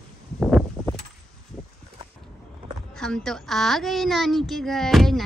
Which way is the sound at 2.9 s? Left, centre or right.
Centre.